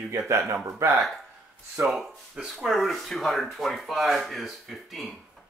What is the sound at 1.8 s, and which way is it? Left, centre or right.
Speech, centre.